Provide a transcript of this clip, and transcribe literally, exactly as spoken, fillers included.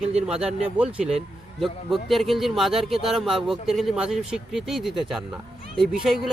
খিলজির মাজার নিয়ে বলছিলেন যে বখতিয়ার খিলজির মাজারকে তারা বখতিয়ার খিলজির মাজার স্বীকৃতিই দিতে চান না। এই বিষয়গুলো।